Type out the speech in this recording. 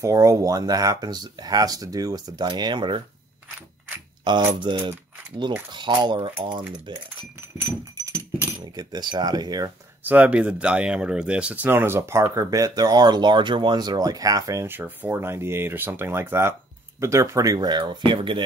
401. That has to do with the diameter of the little collar on the bit. Let me get this out of here. So that'd be the diameter of this. It's known as a Parker bit. There are larger ones that are like half inch or 498 or something like that, but they're pretty rare. If you ever get